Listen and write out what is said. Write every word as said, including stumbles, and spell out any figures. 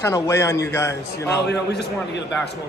Kind of weigh on you guys, you know? Oh, you know, we just wanted to give it back to them.